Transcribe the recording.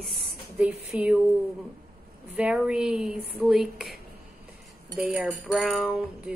They feel very sleek. They are brown.